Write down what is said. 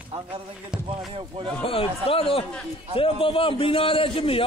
Ankara'dan geldim bana niye gol Lan o, senin baban minareci mi ya?